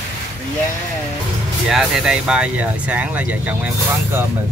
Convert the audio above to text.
Dạ thì đây 3 giờ sáng là vợ chồng em có ăn cơm rồi.